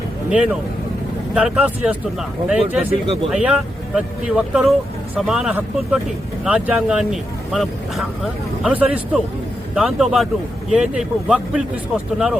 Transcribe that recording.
నేను దరఖాస్తు చేస్తున్నా. దయచేసి అయ్యా, ప్రతి ఒక్కరూ సమాన హక్కులతోటి రాజ్యాంగాన్ని మనం అనుసరిస్తూ, దాంతోపాటు ఏదైతే ఇప్పుడు వక్ఫ్ బిల్ తీసుకొస్తున్నారో.